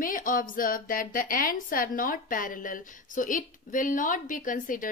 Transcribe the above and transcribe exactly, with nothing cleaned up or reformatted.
May observe that the ends are not parallel, so it will not be considered.